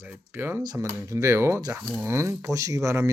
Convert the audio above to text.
입변 3만 정도인데요. 자, 한번 보시기 바랍니다.